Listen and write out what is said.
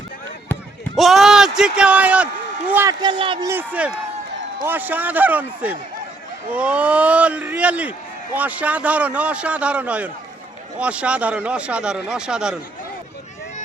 O GK Ayan, what a lovely save! অসাধারণ save. ও really অসাধারণ, অসাধারণ অয়ন, অসাধারণ, অসাধারণ, অসাধারণ।